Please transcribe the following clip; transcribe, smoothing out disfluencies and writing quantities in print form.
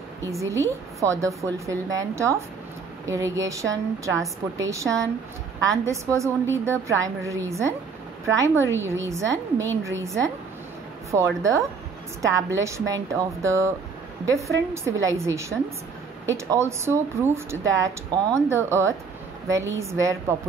easily for the fulfillment of irrigation, transportation, and this was only the primary reason, main reason for the establishment of the different civilizations. It also proved that on the earth, valleys were